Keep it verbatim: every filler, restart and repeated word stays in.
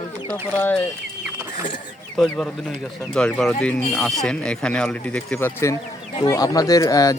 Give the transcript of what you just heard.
তো প্রায় দশ বারো দিন হয়ে গেছে। দশ বারো দিন আছেন এখানে অলরেডি দেখতে পাচ্ছেন। তো আপনাদের আহ,